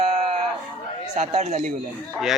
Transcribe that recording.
7-8 झाली गुलाल. या.